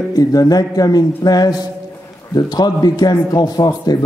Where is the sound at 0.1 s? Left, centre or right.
Left.